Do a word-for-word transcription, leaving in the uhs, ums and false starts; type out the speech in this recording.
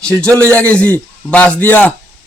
শিলচর লইয়া গেছি বাস দিয়া।